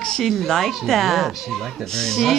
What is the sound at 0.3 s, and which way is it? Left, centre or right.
Speech, centre.